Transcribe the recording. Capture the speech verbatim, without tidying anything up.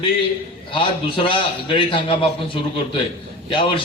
हा दुसरा गळीत हंगाम आपण सुरू करतोय. यावर्षी.